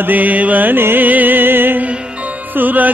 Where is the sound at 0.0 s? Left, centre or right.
Right.